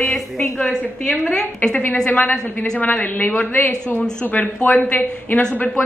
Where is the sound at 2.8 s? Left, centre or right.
Left.